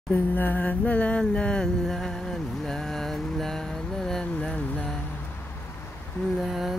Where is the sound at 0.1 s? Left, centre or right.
Left; by 4.9 s centre.